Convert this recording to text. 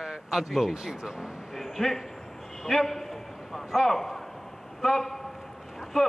Utmost. 7、1、2、3、4。